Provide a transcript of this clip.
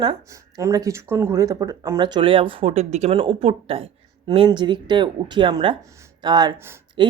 না, আমরা কিছুক্ষণ ঘুরে তারপর আমরা চলে যাবো ফোর্টের দিকে, মানে ওপরটায়, মেন যেদিকটায় উঠি আমরা। আর এই।